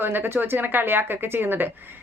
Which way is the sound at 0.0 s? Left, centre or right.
Right.